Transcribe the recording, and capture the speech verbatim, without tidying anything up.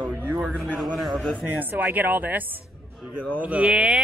You are gonna be the winner of this hand. So I get all this? You get all that. Yeah.